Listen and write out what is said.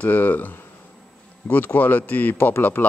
Good quality poplar.